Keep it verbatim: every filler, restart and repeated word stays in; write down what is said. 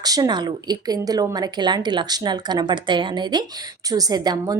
లక్షణాలు ఇక ఇందులో మనకి ఎలాంటి లక్షణాలు కనబడతాయి అనేది చూసేద్దాం.